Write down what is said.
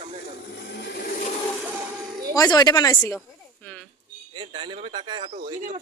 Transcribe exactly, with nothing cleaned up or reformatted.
ওই যে ওইটা বানাইছিল। হুম। এ ডাইনে ভাবে তাকায় হাঁটো।